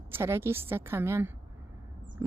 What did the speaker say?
자라기 시작하면.